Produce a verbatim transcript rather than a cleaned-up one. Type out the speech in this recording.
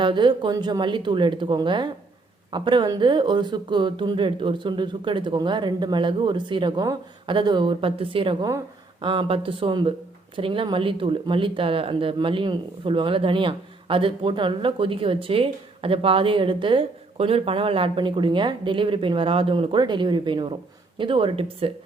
அதாவது கொஞ்சம் மல்லித்தூள் எடுத்துக்கோங்க. அப்புறம் வந்து ஒரு சுக்கு துண்டு எடுத்து ஒரு சுண்டு சுக்கு எடுத்துக்கோங்க. ரெண்டு மிளகு, ஒரு சீரகம், அதாவது ஒரு பத்து சீரகம், பத்து சோம்பு, சரிங்களா? மல்லித்தூள், மல்லித்த அந்த மல்லி சொல்லுவாங்கள்ல, தனியா, அது போட்டு நல்லா கொதிக்க வச்சு அதை பாதியை எடுத்து கொஞ்சம் பனவெல்லம் ஆட் பண்ணி குடிங்க. டெலிவரி பெயின் வராதவங்களுக்கு கூட டெலிவரி பெயின் வரும். இது ஒரு டிப்ஸு.